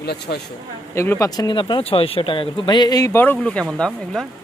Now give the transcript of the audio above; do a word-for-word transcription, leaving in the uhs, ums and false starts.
এগুলো ছয়শো। এগুলো পাচ্ছেন কিন্তু আপনারা ছয়শো টাকা করে। ভাই এই বড়গুলো কেমন দাম এগুলা?